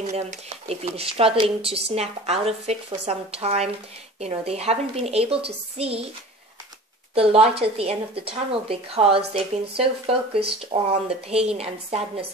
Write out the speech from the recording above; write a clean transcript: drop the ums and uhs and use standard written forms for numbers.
Them. They've been struggling to snap out of it for some time. You know, they haven't been able to see the light at the end of the tunnel because they've been so focused on the pain and sadness.